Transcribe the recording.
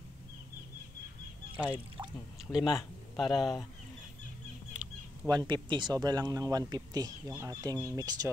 5, 5 para 150, sobra lang ng 150 yung ating mixture.